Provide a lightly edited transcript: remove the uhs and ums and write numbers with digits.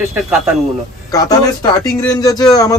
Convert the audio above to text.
কাতানগুলো। কাতানের starting range আছে।